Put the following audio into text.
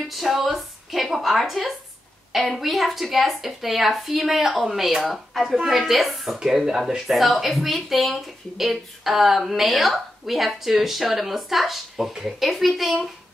Chose K-pop artists and we have to guess if they are female or male. I prepared this. Okay, we understand. So if we think it's a male, we have to show the mustache. Okay. If we think